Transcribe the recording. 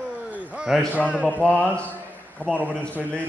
Nice round of applause. Come on over this way, ladies.